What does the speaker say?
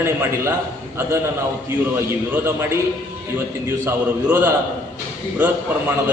ಮಾಡಿಲ್ಲ. ಅದನ್ನು ನಾವು ತೀವ್ರವಾಗಿ ವಿರೋಧ ಮಾಡಿ ಇವತ್ತಿನ ದಿವಸ ಅವರ ವಿರೋಧ ಬೃಹತ್ ಪ್ರಮಾಣದಲ್ಲಿ.